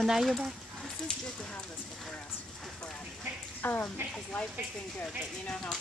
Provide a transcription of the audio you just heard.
Now you're back. This is good to have this before Adelaide. Because life has been good, but you know how